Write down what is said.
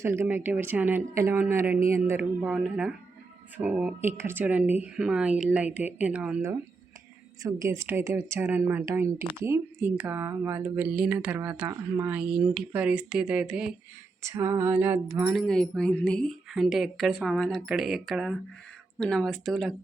Welcome back to our channel. ఎలా ఉన్నారండి అందరూ? బాగున్నారా? సో ఇక్కడ చూడండి మా ఇల్లు అయితే ఎలా ఉందో. సో గెస్ట్ అయితే వచ్చారనమాట ఇంటికి. ఇంకా వాళ్ళు వెళ్ళిన తర్వాత మా ఇంటి పరిస్థితి అయితే చాలా అధ్వానంగా అయిపోయింది. అంటే ఎక్కడ సామాన్లు అక్కడే, ఎక్కడ ఉన్న వస్తువులు.